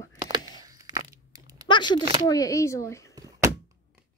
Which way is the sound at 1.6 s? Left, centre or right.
Centre.